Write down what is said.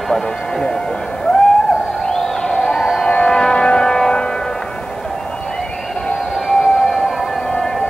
By those kids.